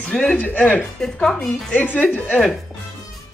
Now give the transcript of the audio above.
Zweer het je echt. Dit kan niet. Ik zweer het je echt.